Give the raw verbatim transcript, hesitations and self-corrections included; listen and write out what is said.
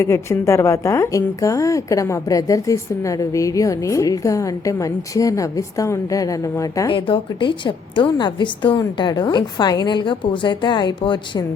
వచ్చిన తర్వాత ఇంకా ఇక్కడ మా బ్రదర్ తీస్తున్నాడు వీడియోని. ఫుల్ గా అంటే మంచిగా నవ్విస్తా ఉంటాడు అనమాట. ఏదో ఒకటి చెప్తూ నవ్విస్తూ ఉంటాడు. ఇంక ఫైనల్ గా పూజ అయితే అయిపోవచ్చింది.